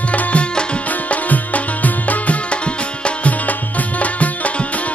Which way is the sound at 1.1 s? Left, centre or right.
Left.